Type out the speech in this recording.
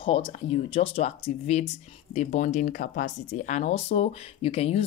Hot you just to activate the bonding capacity. And also you can use